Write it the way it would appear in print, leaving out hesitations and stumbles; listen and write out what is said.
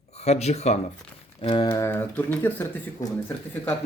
Хаджиханов. Турнікет сертифікований. Сертифікат.